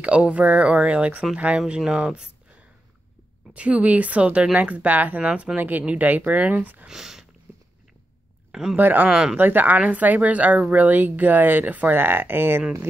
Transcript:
Over, or like sometimes, you know, it's 2 weeks till their next bath, and that's when they get new diapers. But like the Honest diapers are really good for that, and